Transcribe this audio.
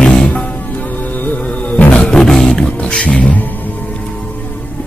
নাটোরের সেন।